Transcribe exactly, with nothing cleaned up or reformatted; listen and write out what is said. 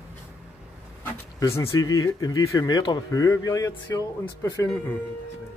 Wissen Sie, wie, in wie viel Meter Höhe wir jetzt hier uns befinden?